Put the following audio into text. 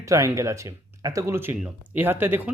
Triangle আছে, এতগুলো চিহ্ন। এই হাতটা দেখুন।